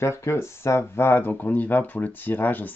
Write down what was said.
J'espère que ça va. Donc on y va pour le tirage.